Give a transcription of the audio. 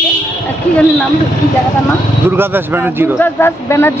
কি জানি নাম, কি জায়গাটার নাম, দুর্গাদাস ব্যানার্জি রোড। দুর্গাদাস ব্যানার্জি।